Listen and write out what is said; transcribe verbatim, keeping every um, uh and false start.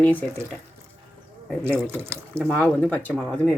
தண்ணியும் சேர்த்துக்கிட்டேன். அதுக்குள்ளே ஊற்றி விட்டுருவோம். இந்த மாவு வந்து பச்சை மாவு, அதுவுமே.